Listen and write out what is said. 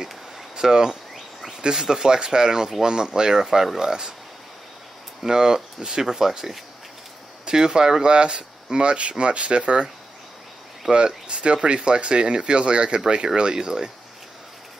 So this is the flex pattern with one layer of fiberglass. No, super flexy. Two fiberglass, much, much stiffer, but still pretty flexy, and it feels like I could break it really easily.